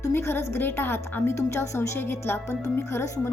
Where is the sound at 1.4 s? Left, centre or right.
Left.